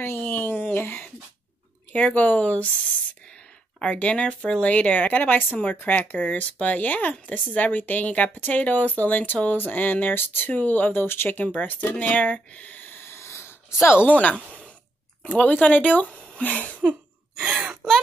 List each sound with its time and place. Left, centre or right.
0.0 s a sound: left
1.9 s speech: left
3.8 s speech: left
14.0 s speech: left
15.3 s speech: centre
17.5 s gasp: right